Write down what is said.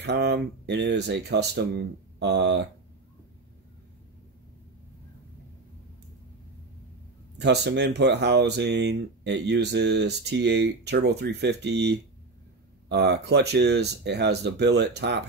Com. It is a custom input housing. It uses T8 Turbo 350 clutches. It has the billet top